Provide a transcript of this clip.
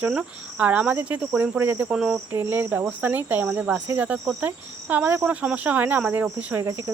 জন্য। আর আমাদের যেহেতু করিমপুরে যেতে কোনো ট্রেনের ব্যবস্থা নেই, তাই আমাদের বাসে যাতায়াত করতে হয়। তো আমাদের কোনো সমস্যা হয় না, আমাদের অফিস হয়ে গেছে।